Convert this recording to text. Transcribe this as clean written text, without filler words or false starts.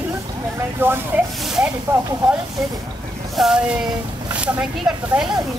Men man gjorde en fest ud af det for at kunne holde til det. Så man gik og drillede.